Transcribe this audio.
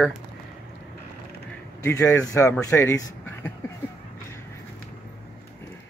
DJ's Mercedes.